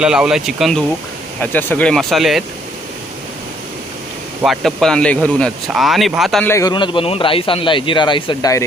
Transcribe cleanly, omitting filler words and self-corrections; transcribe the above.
लावलाय चिकन धुवूक. ह्याच्यात सगळे मसाले आहेत. वाटप पण आणलंय घरूनच आणि भात आणलाय घरूनच बनवून. राईस आणलाय, जिरा राईसच डायरेक्ट.